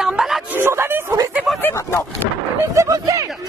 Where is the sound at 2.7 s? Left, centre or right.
Right.